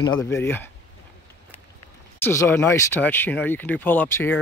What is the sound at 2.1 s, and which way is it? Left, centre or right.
Speech, centre.